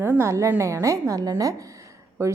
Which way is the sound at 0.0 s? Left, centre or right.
Right.